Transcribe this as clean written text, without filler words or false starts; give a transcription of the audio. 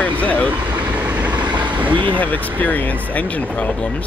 Turns out we have experienced engine problems.